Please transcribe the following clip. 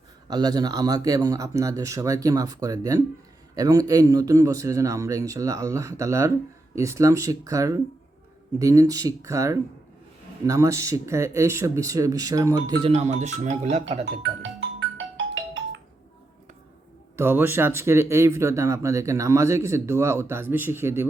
আল্লাহ যেন আমাকে এবং আপনাদের সবাইকে মাফ করে দেন এবং এই নতুন বছরে যেন আমরা ইনশাল্লাহ আল্লাহ তাআলার ইসলাম শিক্ষার, দ্বীন শিক্ষার, নামাজ শিক্ষায় এইসব বিষয়ের মধ্যে যেন আমাদের সময়গুলো কাটাতে পারি। তো অবশ্যই আজকের এই ভিডিওতে আমি আপনাদেরকে নামাজের কিছু দোয়া ও তাসবিহ শিখিয়ে দেব।